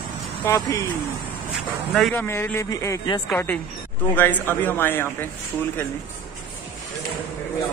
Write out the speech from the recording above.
Coffee नहीं का मेरे लिए भी एक, यस कटिंग। तो गाइस अभी हम आए यहाँ पे पूल खेलने।